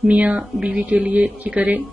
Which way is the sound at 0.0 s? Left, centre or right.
Right.